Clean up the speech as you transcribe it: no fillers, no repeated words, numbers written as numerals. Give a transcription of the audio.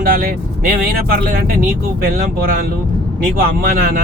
ఉండాలి. నేమైనా పర్లేదంటే నీకు పెళ్ళం పోరాన్లు, నీకు అమ్మ నాన్న.